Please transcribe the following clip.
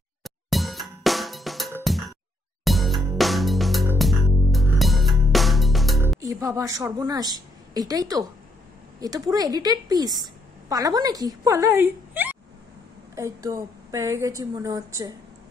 এ বাবা সর্বনাশ, এটাই তো, এ তো পুরো এডিটেড পিস। পালাবো নাকি? পালাই। এই তো পেয়ে গেছি মনে হচ্ছে।